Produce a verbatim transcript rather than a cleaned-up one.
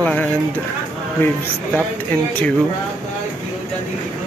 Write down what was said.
And we've stepped into.